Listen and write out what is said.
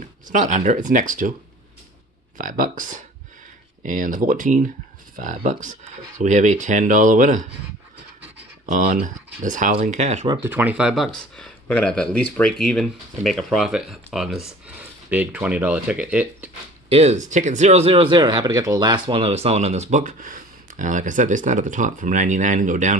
It's not under, it's next to. $5. And the 14, $5. So we have a $10 winner on this Howling Cash. We're up to $25. We're gonna have to at least break even to make a profit on this big $20 ticket. It is ticket 000. Happy to get the last one that was selling in this book. Like I said, they start at the top from 99 and go down.